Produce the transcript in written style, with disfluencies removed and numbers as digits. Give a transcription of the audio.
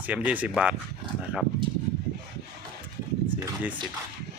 เสียม20 บาทนะครับ เสียม20